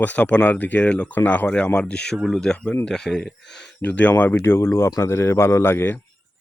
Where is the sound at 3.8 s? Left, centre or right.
Centre.